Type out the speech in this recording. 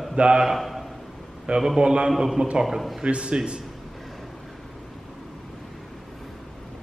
Där. Över bollen, upp mot taket. Precis.